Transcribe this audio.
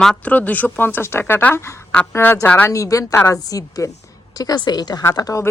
মাত্র 250 টাকাটা আপনারা যারা নিবেন তারা জিতবেন, ঠিক আছে? এটা হাতাটা হবে।